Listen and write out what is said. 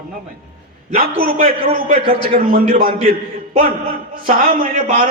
लाखो रुपये, करोड रुपये खर्च करून मंदिर बांधतील, पण 6 महिने 12.